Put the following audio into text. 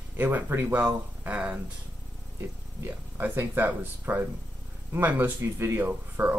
It went pretty well, and I think that was probably my most viewed video for a